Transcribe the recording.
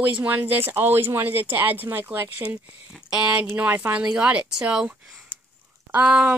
Always wanted this, always wanted it to add to my collection, and, you know, I finally got it. So,